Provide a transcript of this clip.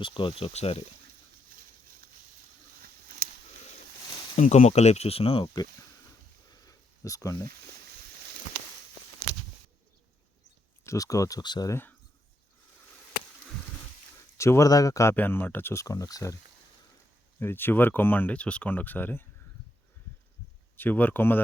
చూసుకోవచ్చు ఒకసారి. ఇంకో మొక్క లేపి చూస్తున్నా. ఓకే, చూసుకోండి, చూసుకోవచ్చు ఒకసారి. చివరి దాకా కాపీ అనమాట. చూసుకోండి ఒకసారి. ఇది చివరి కొమ్మ అండి, చూసుకోండి ఒకసారి. చివరి కొమ్మ.